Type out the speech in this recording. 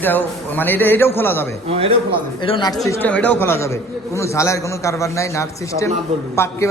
এটাও মানে এটাও খোলা যাবে। হ্যাঁ, এটাও খোলা যাবে। এটাও নাট সিস্টেম, এটাও খোলা যাবে, কোনো ঝালার কোনো কারবার নাই, নাট সিস্টেম। Nut bolt। পাটকে।